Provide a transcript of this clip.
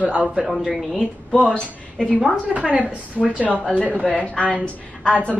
Outfit underneath. But if you wanted to kind of switch it up a little bit and add some